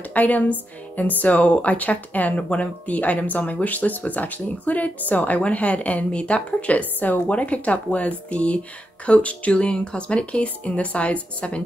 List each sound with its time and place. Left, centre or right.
0.1 s speech: left